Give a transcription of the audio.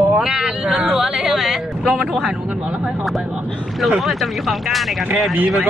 งานล้วนๆเลยใช่ไหมลองมาโทรหาหนูกันบอกแล้วค่อยเข้าไปบอกรู้ว่ามันจะมีความกล้าในการ แค่นี้มัน